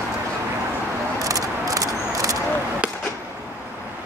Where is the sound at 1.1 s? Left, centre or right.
Right.